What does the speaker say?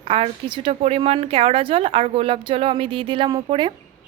আর কিছুটা পরিমাণ কেওড়া জল আর গোলাপ জলও আমি দিয়ে দিলাম ওপরে।